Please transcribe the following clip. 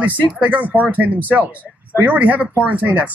Sick, they go and quarantine themselves. We already have a quarantine act.